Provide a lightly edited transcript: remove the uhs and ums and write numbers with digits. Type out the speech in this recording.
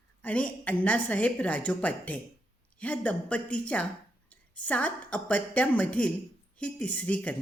आणि अण्णासाहेब राजोपाध्ये ह्या दंपतीच्या 7 अपत्यांमधील ही तिसरी कन्या.